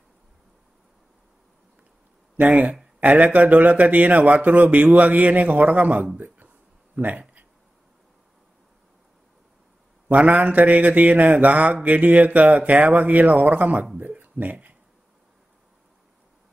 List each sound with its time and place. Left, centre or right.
2.3 s speech: right
3.0 s mantra: right
6.1 s a sound: right
7.0 s speech: right
10.0 s mantra: right
13.9 s speech: right